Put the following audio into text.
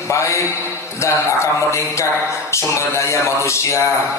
Baik dan akan meningkat sumber daya manusia.